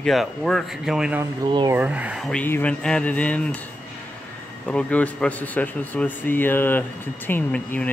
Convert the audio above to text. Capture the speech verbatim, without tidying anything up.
We got work going on galore. We even added in little Ghostbuster sessions with the uh, containment unit.